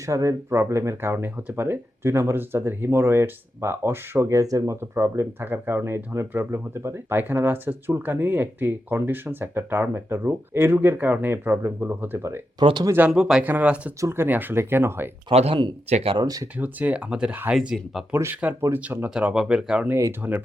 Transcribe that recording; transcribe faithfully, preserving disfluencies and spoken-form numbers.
প্রেশারের প্রবলেমের কারণে হতে পারে। দুই নম্বর হচ্ছে তাদের হিমোরয়েডস বা অশ্ব গ্যাসের মতো প্রবলেম থাকার কারণে এই ধরনের প্রবলেম হতে পারে। পায়খানার রাস্তার চুলকানি একটি কন্ডিশনস, একটা টার্ম, একটা রোগ। এই রোগের কারণে এই প্রবলেমগুলো হতে পারে। প্রথমে জানবো পায়খানার রাস্তার চুলকানি আসলে কেন হয়। প্রধান যে কারণ সেটি হচ্ছে আমাদের হাইজিন বা পরিষ্কার পরিচ্ছন্নতার অভাবের কারণে এই ধরনের।